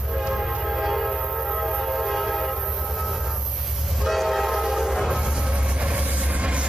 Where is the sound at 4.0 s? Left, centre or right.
Centre.